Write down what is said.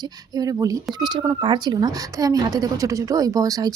এবারে বলি, ব্লাউজ পিসটার কোনো পাড় ছিল না, তাই আমি হাতে দেখো ছোটো ছোটো ওই সাইজ।